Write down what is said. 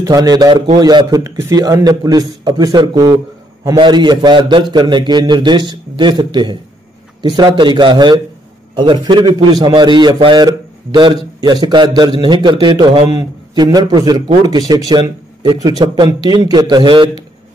थानेदार को या फिर किसी अन्य पुलिस ऑफिसर को हमारी एफआईआर दर्ज करने के निर्देश दे सकते हैं। तीसरा तरीका है, अगर फिर भी पुलिस हमारी एफआईआर दर्ज या शिकायत दर्ज नहीं करते तो हम criminal procedure code के सेक्शन 156(3) के तहत।